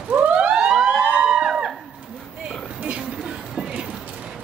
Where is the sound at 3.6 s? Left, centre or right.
Centre.